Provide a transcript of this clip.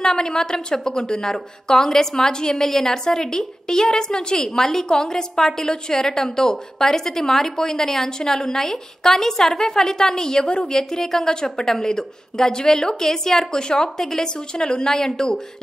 మాత్రం చెప్పుకుంటున్నారు. కాంగ్రెస్ మాజీ ఎమ్మెల్యే నర్సారెడ్డి టీఆర్ఎస్ నుంచి మళ్లీ కాంగ్రెస్ పార్టీలో చేరటంతో పరిస్థితి మారిపోయిందనే అంచనాలున్నాయి. కానీ సర్వే ఫలితాన్ని ఎవరూ వ్యతిరేకంగా చెప్పటం లేదు. గజ్వేల్లో కేసీఆర్ కు షాక్ తగిలే సూచనలున్నాయంటూ.